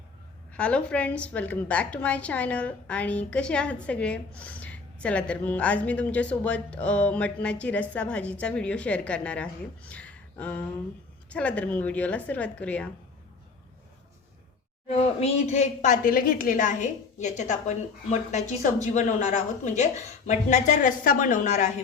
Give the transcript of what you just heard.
Hello friends, welcome back to my channel. आणि कसे आहात सगळे? चला तर मग आज मी तुमच्यासोबत मटणाची रस्सा भाजीचा व्हिडिओ शेअर करणार आहे. चला तर मग व्हिडिओला सुरुवात करूया. तर मी इथे एक पातेलं घेतलेलं आहे. याच्यात आपण मटणाची सब्जी बनवणार आहोत, म्हणजे मटणाचा रस्सा बनवणार आहे.